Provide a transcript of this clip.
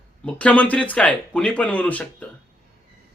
मुख्यमंत्रीच काय, कुणी पण म्हणू शकतं.